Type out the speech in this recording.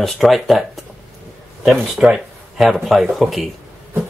Demonstrate how to play hooky.